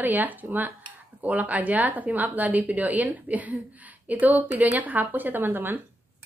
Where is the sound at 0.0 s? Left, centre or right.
Right.